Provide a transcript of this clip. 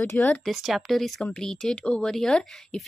Here this chapter is completed over here. If